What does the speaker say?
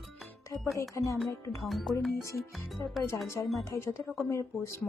তারপরে এখানে আমরা একটু ঢং করে নিয়েছি। তারপরে যার যার মাথায় যত রকমের পোস্ট।